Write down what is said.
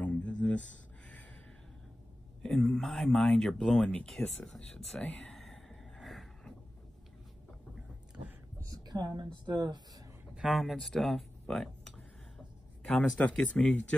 Own business. In my mind, you're blowing me kisses, I should say. It's common stuff, but common stuff gets me just.